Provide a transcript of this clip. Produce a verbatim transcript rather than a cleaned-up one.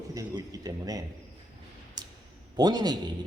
되고 있기 때문에 본인에게.